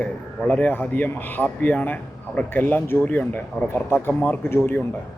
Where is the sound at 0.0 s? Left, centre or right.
Centre.